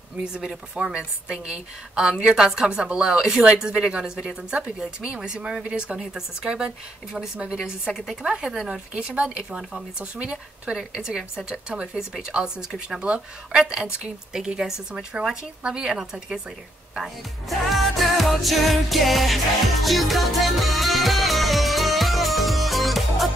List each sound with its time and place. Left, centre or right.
0.2 s a woman's voice: centre
7.9 s a woman's voice: centre
8.6 s a woman's voice: centre
9.1 s a woman's voice: right; by 16.3 s centre
17.5 s music: centre